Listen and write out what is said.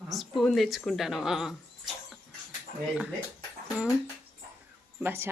Spoon తెచ్చుకుంటాను. బా.